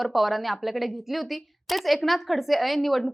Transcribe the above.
पवारांनी आपल्याकडे घेतली होती, तेच एकनाथ खडसे ऐन निवडणूक.